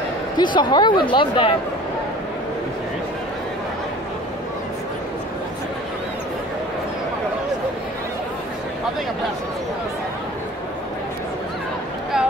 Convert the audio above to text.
Dude, Sahara would love that. You serious? I think I'm passing. Oh.